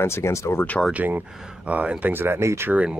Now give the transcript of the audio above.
Against overcharging and things of that nature, and